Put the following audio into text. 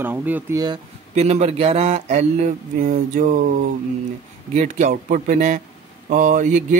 Ground ही होती है। Pin number 11 L जो गेट की आउटपुट पिन है और ये गेट।